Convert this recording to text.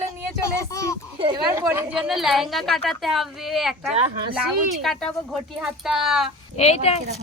নিয়ে চলে এসেছি। এবার পরির জন্য লেহেঙ্গা কাটাতে হবে, একটা ব্লাউজ কাটাবো, ঘটি হাতা। এইটা।